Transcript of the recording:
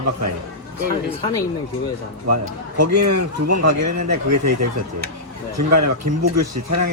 3박 4일. 산에 있는 교회잖아. 맞아. 거기는 두 번 가긴 했는데 그게 제일 재밌었지. 네. 중간에 막 김보규 씨 찬양.